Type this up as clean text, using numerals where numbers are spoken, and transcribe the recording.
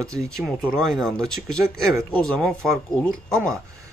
iki motor aynı anda çıkacak. Evet, o zaman fark olur ama